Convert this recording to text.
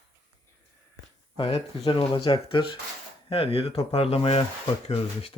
Gayet güzel olacaktır. Her yeri toparlamaya bakıyoruz işte.